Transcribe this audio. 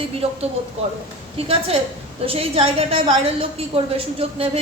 বিরক্ত বোধ করো, ঠিক আছে? তো সেই জায়গাটায় বাইরের লোক কী করবে? সুযোগ নেবে।